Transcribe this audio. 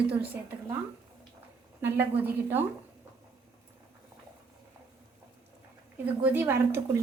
தூள் சேர்த்துக்கலாம். நல்லா கொதிக்கட்டும். இது கொதி வரத்துக்குள்ளே.